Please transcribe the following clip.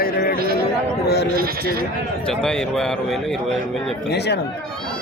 27,000, 26,000 ఇచ్చేది. జత 26,000, 27,000 చెప్తున్నారు.